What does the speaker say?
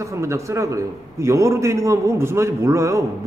한 문장 쓰라 그래요. 그 영어로 돼 있는 것만 보면 무슨 말인지 몰라요.